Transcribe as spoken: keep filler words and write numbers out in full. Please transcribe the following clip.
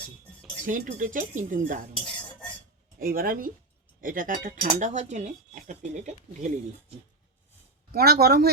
Saint উঠেছে কিন্তু দারুণ। এইবার আমি এটাকে একটা ঠান্ডা হওয়ার জন্যে একটা প্লেটে ঢেলে নিচ্ছি। কড়া গরম হয়ে।